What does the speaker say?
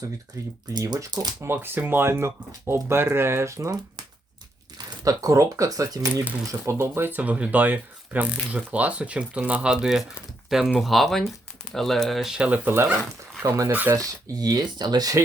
Відкрию плівочку максимально обережно. Так, коробка, кстати, мені дуже подобається. Виглядає прям дуже класно, чим-то нагадує Темну гавань, але щелепи лева, яка в мене теж є, але ще.